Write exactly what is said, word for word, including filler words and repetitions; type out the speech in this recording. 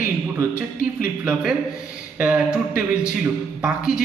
Input হচ্ছে টি flip ফ্লপের truth table ছিল। বাকি যে।